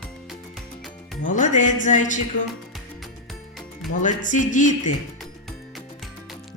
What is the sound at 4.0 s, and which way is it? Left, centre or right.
Speech, left.